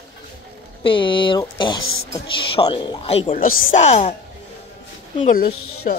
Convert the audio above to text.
Pero esta chola, ay, golosa. Golosa.